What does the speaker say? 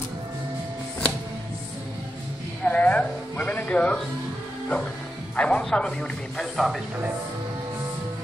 Hello? Women and girls, look, I want some of you to be post office to.